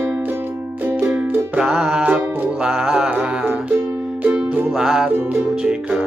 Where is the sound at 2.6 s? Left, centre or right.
Centre.